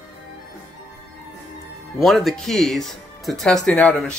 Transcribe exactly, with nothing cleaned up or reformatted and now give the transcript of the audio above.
One of the keys to testing out a machine.